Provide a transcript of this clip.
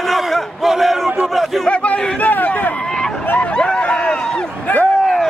Goleiro do Brasil! Vai, vai!